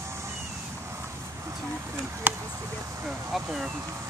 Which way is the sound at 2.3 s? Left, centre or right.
Right.